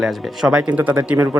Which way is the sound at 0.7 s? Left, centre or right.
Right.